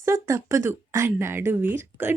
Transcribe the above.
So తప్పదు అన్నాడు వీర్.